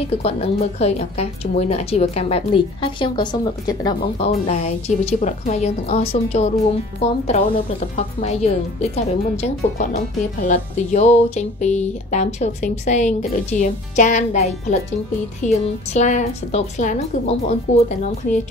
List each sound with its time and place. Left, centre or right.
0.0 s a woman's voice: left
4.2 s a woman's voice: left